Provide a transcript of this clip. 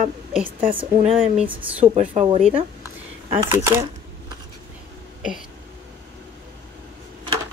Esta es una de mis super favoritas. Así que.